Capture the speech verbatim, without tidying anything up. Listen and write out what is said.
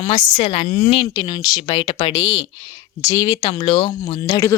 సమస్యలన్నింటి నుంచి బయటపడి జీవితంలో ముందడుగు.